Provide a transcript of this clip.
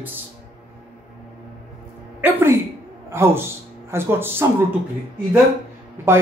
Every house has got some role to play, either by